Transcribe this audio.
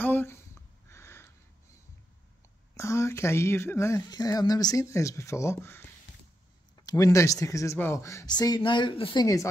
Oh, okay. Okay, I've never seen those before. Window stickers as well. See, now the thing is,